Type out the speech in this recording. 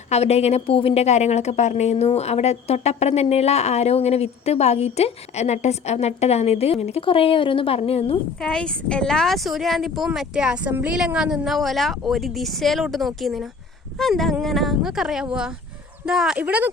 അവിടെ ഇങ്ങനെ പൂവിന്റെ കാര്യങ്ങളൊക്കെ പറഞ്ഞു തന്നു. അവിടെ തൊട്ടപ്പുറം തന്നെയുള്ള ആരോ ഇങ്ങനെ വിത്ത് പാകിയിട്ട് നട്ടതാണിത്. അങ്ങനെയൊക്കെ കുറേ ഓരോന്ന് പറഞ്ഞു തന്നു. ഗൈസ്, എല്ലാ സൂര്യകാന്തി പൂവും മറ്റേ അസംബ്ലിയിലെങ്ങാൻ നിന്ന പോലെ ഒരു ദിശയിലോട്ട് നോക്കി നിന്നാ. എന്താ അങ്ങനെ നിങ്ങൾക്കറിയാവോ? ദാ ഇവിടെ.